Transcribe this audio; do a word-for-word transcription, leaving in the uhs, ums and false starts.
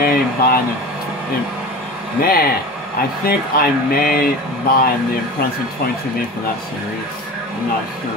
Buy the, man, I think I may buy the Impreza twenty-two B for that series. I'm not sure.